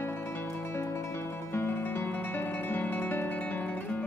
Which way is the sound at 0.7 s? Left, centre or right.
Left.